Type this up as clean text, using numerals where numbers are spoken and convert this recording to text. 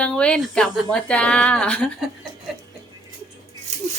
องเวรกรรมบ่จ้า